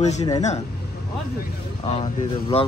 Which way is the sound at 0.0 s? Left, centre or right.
Left.